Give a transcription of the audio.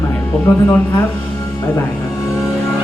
ใหม่ ผมนนทนนท์ครับ บ๊ายบายครับ